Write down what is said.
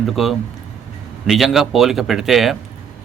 ఎందుకు? నిజంగా పోలిక పెడితే.